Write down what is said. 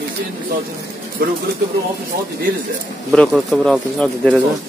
Endi misol uchun 1.40 ga 1.60 oddiy deraza. 1.40 ga 1.60 oddiy deraza.